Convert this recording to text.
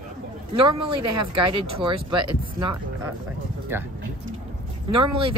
Normally they have guided tours, but it's not. Yeah. Normally.